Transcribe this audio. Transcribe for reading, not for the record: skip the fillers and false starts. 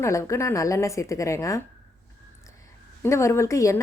அளவுக்கு நான் நல்லெண்ணெய் சேர்த்துக்கிறேங்க. இந்த வறுவலுக்கு எண்ணெய்